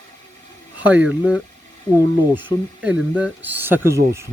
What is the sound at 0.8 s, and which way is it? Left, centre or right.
Speech, centre.